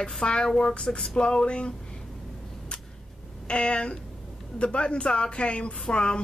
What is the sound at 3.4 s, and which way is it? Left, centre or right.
Speech, left.